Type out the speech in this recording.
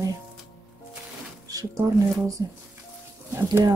Шикарные розы. Для